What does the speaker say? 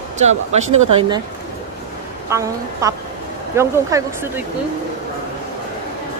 자, 맛있는 거 다 있네. 빵, 밥, 명동 칼국수도 있고.